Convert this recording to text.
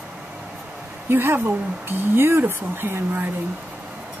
You have a beautiful handwriting.